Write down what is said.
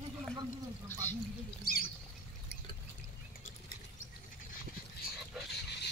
(no speech)